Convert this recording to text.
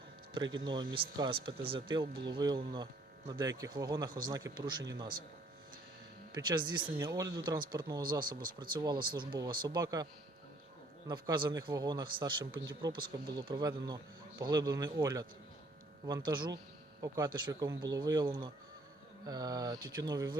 З перекидного містка з ПТЗ «Тил» було виявлено на деяких вагонах ознаки порушення насипу. Під час здійснення огляду транспортного засобу спрацювала службова собака. На вказаних вагонах старшим пунктів пропуску було проведено поглиблений огляд вантажу, окатиш, в якому було виявлено тютюнові.